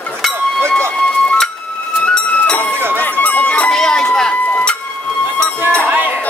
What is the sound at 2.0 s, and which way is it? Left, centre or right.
Music, centre.